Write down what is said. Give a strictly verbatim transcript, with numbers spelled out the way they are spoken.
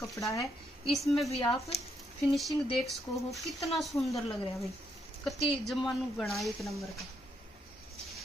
कपड़ा है। इसमें भी आप फिनिशिंग देख सको हो, कितना सुंदर लग रहा है भाई, कति जमानू बना एक नंबर का।